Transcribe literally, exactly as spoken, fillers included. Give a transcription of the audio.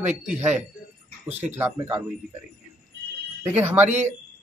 व्यक्ति है उसके खिलाफ में कार्रवाई भी करेंगे। लेकिन हमारी।